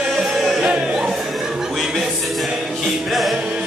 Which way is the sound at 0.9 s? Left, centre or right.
Centre.